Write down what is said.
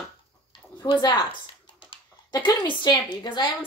Who is that? That couldn't be Stampy, because I haven't